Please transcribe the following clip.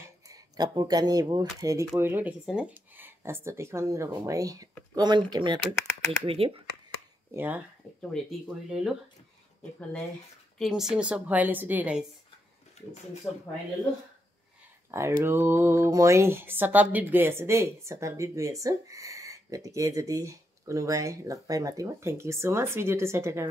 কাপোৰ কানি এইবোৰ ৰেডি কৰিলোঁ, দেখিছেনে? লাষ্টত এইখন, ৰ'ব, মই অকণমান কেমেৰাটো হেৰি কৰি দিওঁ। এয়া একদম ৰেডি কৰি ল'লোঁ। এইফালে ক্ৰীম চিম চব ভৰাই লৈছোঁ দেই ৰাইজ, ক্ৰীম চিম চব ভৰাই ল'লোঁ। আৰু মই শতাব্দীত গৈ আছোঁ দেই, শতাব্দীত গৈ আছোঁ। গতিকে যদি কোনোবাই লগ পাই মাতিব। Thank you so মাছ ভিডিঅ'টো চাই থকাৰ।